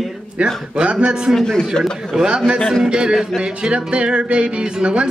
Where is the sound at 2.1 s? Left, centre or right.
Centre.